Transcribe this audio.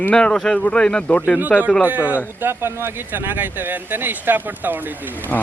12 ವರ್ಷ ಇದ್ಬಿಟ್ರೆ ಇನ್ನೂ ದೊಡ್ಡ ಎಂತ ಎತ್ತುಗಳಾಗ್ತವೆ, ಉದ್ದಾಪನವಾಗಿ ಚೆನ್ನಾಗೈತವೆ ಅಂತಾನೆ ಇಷ್ಟಪಟ್ಟು ತಗೊಂಡಿದ್ದೀವಿ.